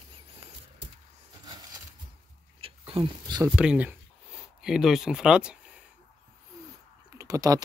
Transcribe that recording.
Încercăm să-l prindem. Ei doi sunt frați. După tată.